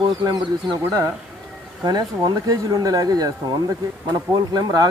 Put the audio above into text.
Pole climber చేసినా కూడా కనీసం 100 కేజీలు ఉండేలాగే చేస్తాం. 100 మన పోల్ క్లైంబర్.